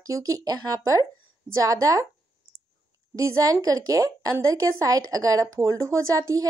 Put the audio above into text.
क्योंकि यहाँ पर ज़्यादा डिज़ाइन करके अंदर के साइड अगर फोल्ड हो जाती है।